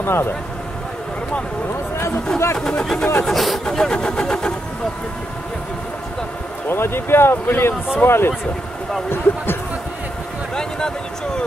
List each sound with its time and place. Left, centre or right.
0.0 s speech: left
2.5 s speech: centre
3.3 s speech: centre
6.7 s speech: left
10.5 s a sound: centre